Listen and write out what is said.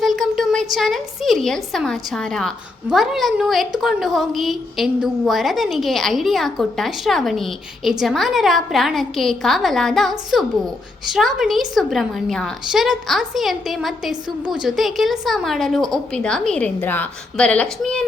Welcome to my channel serial ಸಮಾಚಾರ. ವರಳನ್ನು ಎತ್ಕೊಂಡು ಹೋಗಿ ಎಂದು ವರದನಿಗೆ ಐಡಿಯಾ ಕೊಟ್ಟ ಶ್ರಾವಣಿ. ಯಜಮಾನರ ಪ್ರಾಣಕ್ಕೆ ಕಾವಲಾದ ಸುಬ್ಬು. ಶ್ರಾವಣಿ ಸುಬ್ರಹ್ಮಣ್ಯ. ಶರತ್ ಆಸೆಯಂತೆ ಮತ್ತೆ ಸುಬ್ಬು ಜೊತೆ ಕೆಲಸ ಮಾಡಲು ಒಪ್ಪಿದ ವೀರೇಂದ್ರ. ವರಲಕ್ಷ್ಮಿಯನ್ನು.